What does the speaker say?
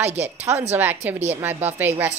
I get tons of activity at my buffet restaurant.